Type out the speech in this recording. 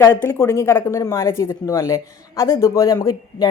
കഴുത്തിൽ കുടുങ്ങി കിടക്കുന്ന ഒരു മാല ചെയ്തിട്ടുണ്ടോ അല്ലേ, അത് ഇതുപോലെ നമുക്ക്.